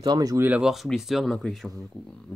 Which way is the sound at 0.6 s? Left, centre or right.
Centre.